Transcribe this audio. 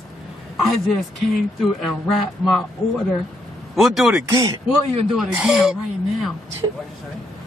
I just came through and wrapped my order. We'll do it again. We'll even do it again right now. What'd you say?